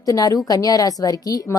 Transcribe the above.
కన్యారాశి వారికి.